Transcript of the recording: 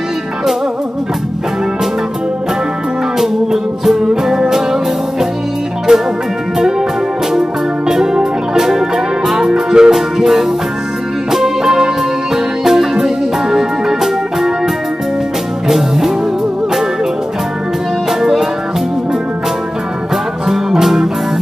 Up. Ooh, and turn around and wake up. I just can't see. 'Cause you never do that to